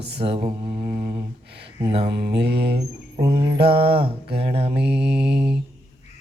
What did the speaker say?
നമ്മിൽ ഉണ്ടാകണമേ.